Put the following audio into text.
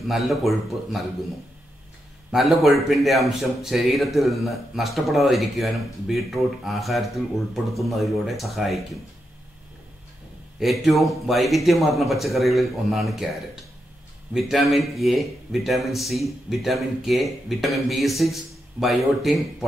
നല്ല കൊഴുപ്പ് നൽകുന്നു. നല്ല കൊഴുപ്പിന്റെ അംശം ശരീരത്തിൽ നിന്ന് നഷ്ടപ്പെടാതിരിക്കുവാനും ബീട്രൂട്ട് ആഹാരത്തിൽ ഉൾപ്പെടുത്തുന്നതിലൂടെ സഹായിക്കും. ഏറ്റവും വൈവിധ്യമാർന്ന പച്ചക്കറികളിൽ ഒന്നാണ് carrot. Vitamin A, vitamin C, vitamin K, vitamin B6, biotin,